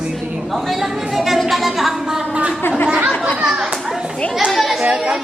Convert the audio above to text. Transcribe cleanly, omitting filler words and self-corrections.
Okay lang yun eh, ganun talaga ang bata. Thank you. Welcome.